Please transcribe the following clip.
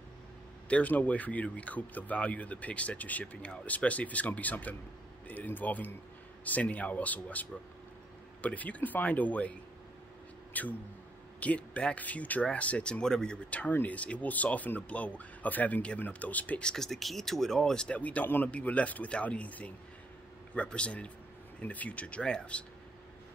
There's no way for you to recoup the value of the picks that you're shipping out, especially if it's going to be something involving sending out Russell Westbrook. But if you can find a way to get back future assets and whatever your return is, it will soften the blow of having given up those picks. Because the key to it all is that we don't want to be left without anything represented in the future drafts.